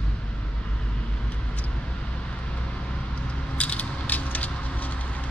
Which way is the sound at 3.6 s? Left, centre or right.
Left.